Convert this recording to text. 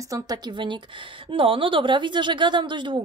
Stąd taki wynik. No dobra, widzę, że gadam dość długo.